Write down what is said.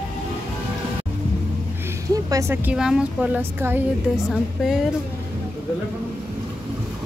Y pues aquí vamos por las calles de San Pedro.